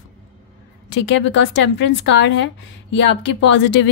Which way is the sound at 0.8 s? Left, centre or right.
Left.